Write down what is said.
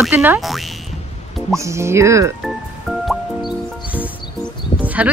ってない？自由。猿。